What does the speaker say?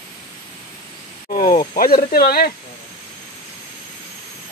Oh, wajar itu, Bang, eh.